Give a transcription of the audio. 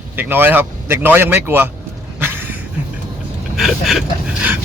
เด็กน้อยครับ เด็กน้อยยังไม่กลัว